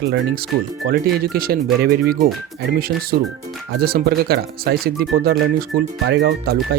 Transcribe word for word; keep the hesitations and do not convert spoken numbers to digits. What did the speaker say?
Learning School, quality education wherever we go. Admission सुरू. आजच संपर्क करा. साई सिद्धी पोद्दार लर्निंग स्कूल, पारेगाव, तालुका.